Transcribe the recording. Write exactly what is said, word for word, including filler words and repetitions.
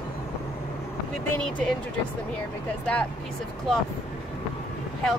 They need to introduce them here because that piece of cloth held.